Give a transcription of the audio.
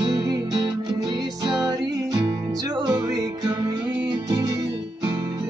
मेरी सारी जो भी कमी थी।